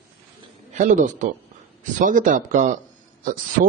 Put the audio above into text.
Hello दोस्तों, स्वागत है आपका।